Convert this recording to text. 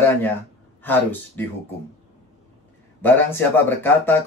Saudaranya harus dihukum. Barang siapa berkata